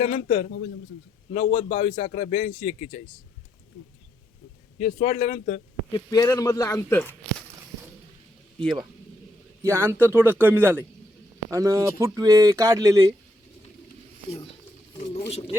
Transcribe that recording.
त्यानंतर mobile number सांगा. 9022118241. हे सोडल्यानंतर हे पेऱ्यांमधलं अंतर ये बा, हे अंतर थोडं कमी झालंय आणि फुटवे काढलेले. हे बघा. आपण बघू शकतो.